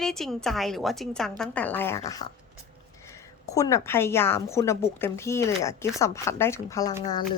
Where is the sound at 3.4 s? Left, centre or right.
Centre.